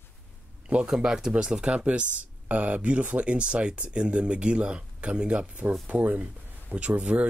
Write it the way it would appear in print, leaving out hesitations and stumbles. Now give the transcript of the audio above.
Welcome back to Breslev Campus. Beautiful insight in the Megillah coming up for Purim, which we're very